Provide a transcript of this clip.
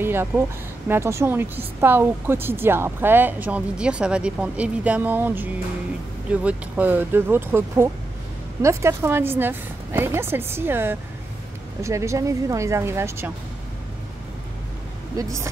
La peau. Mais attention, on l'utilise pas au quotidien. Après, j'ai envie de dire, ça va dépendre évidemment de votre peau. 9,99. Elle est bien celle-ci, je l'avais jamais vue dans les arrivages, tiens. Le